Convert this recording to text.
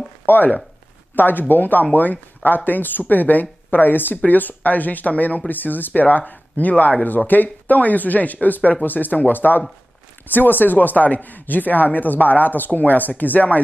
Olha, tá de bom tamanho, atende super bem para esse preço. A gente também não precisa esperar milagres, ok? Então é isso, gente. Eu espero que vocês tenham gostado. Se vocês gostarem de ferramentas baratas como essa, quiser mais